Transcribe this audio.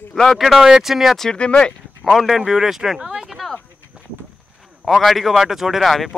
ल केटा हो, एकछिन यहाँ छिर्दिउँ है, mountain view restaurant. अगाडिको बाटो छोडेर हामी।